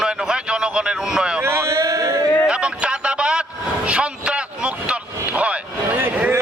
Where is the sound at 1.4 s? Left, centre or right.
Right.